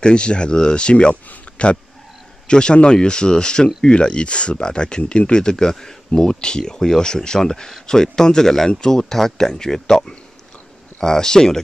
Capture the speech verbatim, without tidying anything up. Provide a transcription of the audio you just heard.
根系还是新苗，它就相当于是生育了一次吧，它肯定对这个母体会有损伤的。所以当这个兰珠它感觉到啊，现有的。